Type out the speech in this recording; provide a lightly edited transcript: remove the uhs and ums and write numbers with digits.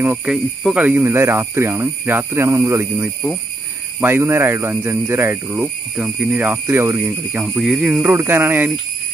കാര്യങ്ങളൊക്കെ ഇപ്പോൾ കളിക്കുന്നില്ല, രാത്രിയാണ് നമ്മൾ കളിക്കുന്നത്. ഇപ്പോൾ വൈകുന്നേരം ആയിട്ടുള്ളൂ, 5-5:30 ആയിട്ടുള്ളൂ. ഓക്കെ, നമുക്ക് ഇനി രാത്രി ആ ഒരു ഗെയിം കളിക്കാം. അപ്പോൾ ഈ ഒരു ഇൻട്രോ എടുക്കാനാണ് ഞാൻ.